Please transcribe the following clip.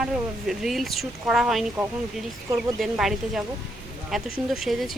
আর reels shoot করা হয়নি, কখন রিলস করব দেন বাড়িতে যাব। এত সুন্দর সেজেছি।